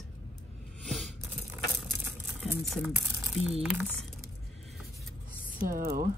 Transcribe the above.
And some beads. So.